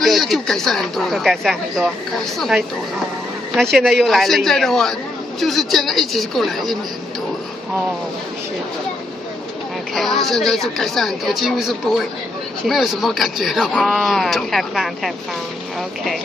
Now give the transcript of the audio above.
个月就改善很多了，改善很多，改善很多了。那现在又来了。现在的话，就是这样一直过来一年多了。哦，是。OK。啊，现在就改善很多，几乎是不会，没有什么感觉了。哦，太棒太棒，OK。